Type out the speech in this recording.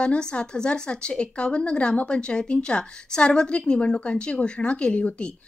7,751 ग्रामपंचायतींच्या सार्वत्रिक निवडणुकांची घोषणा केली होती.